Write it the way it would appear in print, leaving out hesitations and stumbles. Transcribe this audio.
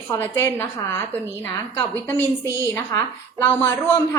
คอลลาเจนนะคะ ตัวนี้นะกับวิตามินซีนะคะ เรามาร่วมท